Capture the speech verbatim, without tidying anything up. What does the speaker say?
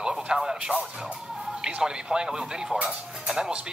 Local talent out of Charlottesville. He's going to be playing a little ditty for us, and then we'll speak.